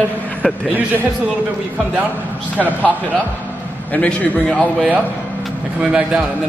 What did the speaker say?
And use your hips a little bit when you come down. Just kind of pop it up and make sure you bring it all the way up and coming back down. And then